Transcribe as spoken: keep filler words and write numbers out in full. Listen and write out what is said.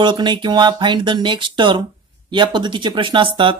ओळखणे किंवा find the next term या पद्धतीचे प्रश्न असतात.